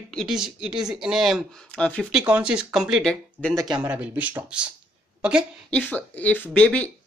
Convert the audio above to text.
It is in a 50 counts is completed, then the camera will be stops. Okay, if baby